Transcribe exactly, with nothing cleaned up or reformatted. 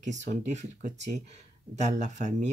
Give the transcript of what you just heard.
Qui sont difficultés dans la famille.